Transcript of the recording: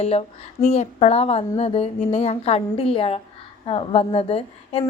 നീ എപ്പോഴാണ് വന്നത്, നിന്നെ ഞാൻ കണ്ടില്ല വന്നത് എന്ന്.